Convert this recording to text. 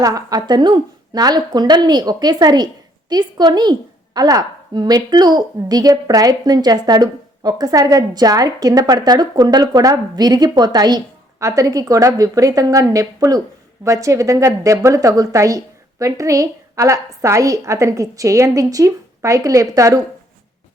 అలా అతను 4 కుండల్ని ఒకేసారి తీసుకొని అలా మెట్లు దిగే ప్రయత్నం చేస్తాడు. ఒక్కసారిగా జారి కింద పడతాడు. కుండలు కూడా విరిగిపోతాయి. అతనికి కూడా విపరీతంగా నొప్పులు వచ్చే విధంగా దెబ్బలు తగులుతాయి. వెంటనే అలా సాయి అతనికి చేయందించి పైకి లేపుతారు.